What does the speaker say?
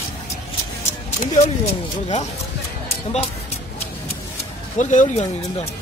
ரெண்டு எவ்வளோக்கு வாங்குங்க? ஒருக்கா நம்பா ஒருக்கா எவ்வளோக்கு வாங்குங்க ரெண்டும்?